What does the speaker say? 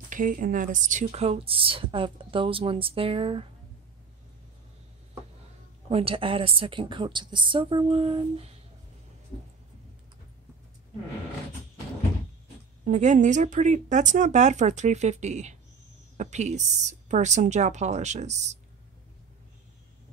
Okay, and that is two coats of those ones there. Going to add a second coat to the silver one. And again, these are pretty, that's not bad for $3.50 a piece for some gel polishes.